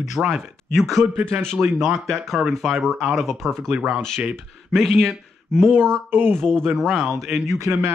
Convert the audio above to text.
Drive it. You could potentially knock that carbon fiber out of a perfectly round shape, making it more oval than round, and you can imagine